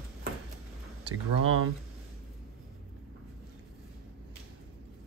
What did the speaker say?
DeGrom.